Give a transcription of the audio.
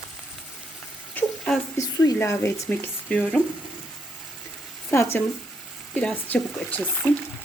Çok az bir su ilave etmek istiyorum. Salçamız biraz çabuk açılsın.